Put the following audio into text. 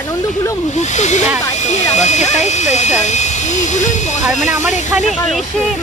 আনন্দগুলো, মুহূর্তগুলো বাঁচিয়ে রাখে, সেটাই স্পেশাল। এইগুলোই। আর মানে আমার এখানে এসে।